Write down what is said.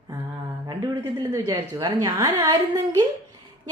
കണ്ടുപിടിക്കത്തില്ലെന്ന് വിചാരിച്ചു. കാരണം ഞാനായിരുന്നെങ്കിൽ.